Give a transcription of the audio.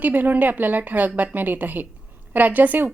भेलोंडे आपल्याला ठळक बातम्या देत आहे. राज्याचे.